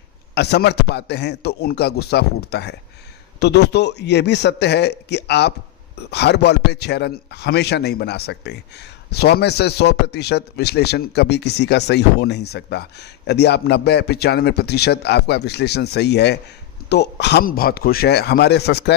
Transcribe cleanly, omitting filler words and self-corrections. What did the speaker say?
असमर्थ पाते हैं तो उनका गुस्सा फूटता है। तो दोस्तों, ये भी सत्य है कि आप हर बॉल पे 6 रन हमेशा नहीं बना सकते। 100 में से 100% विश्लेषण कभी किसी का सही हो नहीं सकता। यदि आप 90-95% आपका विश्लेषण सही है तो हम बहुत खुश हैं। हमारे सब्सक्राइब।